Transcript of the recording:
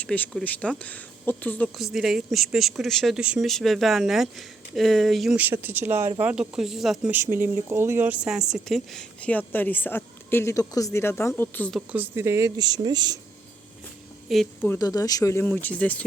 5 kuruştan 39 lira 75 kuruşa düşmüş ve Vernel yumuşatıcılar var. 960 milimlik oluyor. Sensit'in fiyatları ise 59 liradan 39 liraya düşmüş. Evet, burada da şöyle mucize.